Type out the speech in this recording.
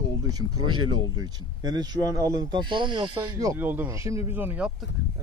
Olduğu için, projeli olduğu için. Yani şu an alındıktan sonra mı yoksa Yok. oldu mu? Şimdi biz onu yaptık.